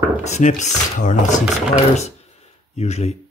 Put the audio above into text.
Snips, or not snips, pliers, usually.